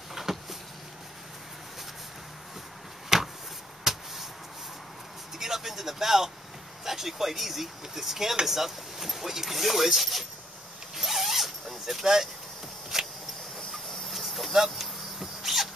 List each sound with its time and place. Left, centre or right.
0.1 s a sound: centre
3.1 s a sound: centre
3.9 s vehicle: centre
5.4 s a sound: centre
6.8 s speech: centre
11.0 s zipper: centre
12.9 s vehicle: centre
14.1 s insect: centre
14.5 s vehicle: centre